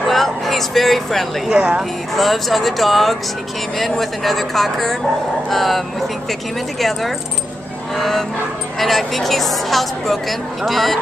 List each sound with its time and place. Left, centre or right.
0.0 s a sound: centre
1.5 s a woman's voice: centre
2.1 s a woman's voice: centre